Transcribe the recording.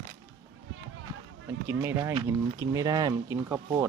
มันกินไม่ได้หินมันกินไม่ได้ มันกินข้าวโพด